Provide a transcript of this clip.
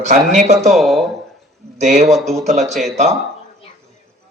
కన్యకతో దేవదూతల చేత.